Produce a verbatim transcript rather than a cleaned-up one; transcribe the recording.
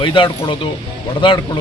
ಬೈದಾಡ್ಕೊಳ್ಳೋದು, ಹೊಡೆದಾಡ್ಕೊಳ್ಳೋದು.